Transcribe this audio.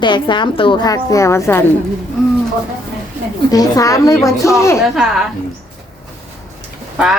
แตกสามตัวคักแท้ว่าซั่น แตกสามเลยบ่เช่ นะคะ ป้า